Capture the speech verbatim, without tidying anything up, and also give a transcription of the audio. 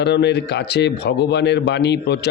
কাছে ভগবানের বাণী প্রচার।